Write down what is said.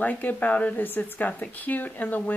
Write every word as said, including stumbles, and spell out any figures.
Like about it is it's got the cute and the